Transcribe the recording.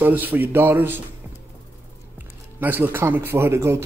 So this is for your daughters. Nice little comic for her to go